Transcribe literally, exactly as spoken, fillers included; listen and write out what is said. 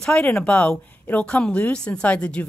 Tie it in a bow, it'll come loose inside the duvet.